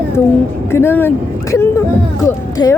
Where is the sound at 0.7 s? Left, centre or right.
Centre.